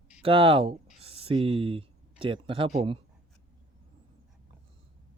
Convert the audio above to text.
947 นะครับผม